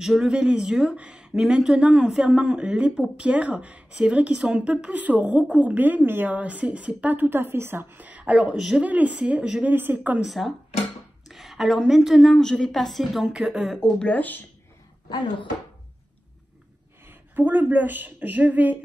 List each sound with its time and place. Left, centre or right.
0.0 s speech: centre
8.8 s a woman's voice: centre
10.2 s a woman's voice: centre
13.7 s speech: centre
14.1 s speech: left
15.0 s speech: left
17.1 s a woman's voice: right